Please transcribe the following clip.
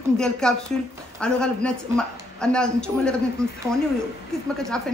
ندير ال capsule. Alors البنات، أنا نتوما اللي غادي تنصحوني، وكيف ما كتعرفوا.